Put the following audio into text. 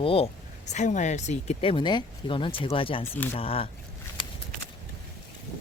사용할 수 있기 때문에 이거는 제거하지 않습니다.